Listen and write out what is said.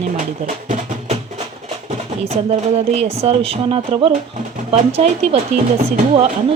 ಮಾಡಿದರು. ಈ ಸಂದರ್ಭದಲ್ಲಿ ಎಸ್ಆರ್ ವಿಶ್ವನಾಥ್ ರವರು ಪಂಚಾಯಿತಿ ವತಿಯಿಂದ ಸಿಗುವ.